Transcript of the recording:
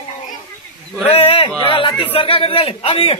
ए, लाती सरका कर. आणि.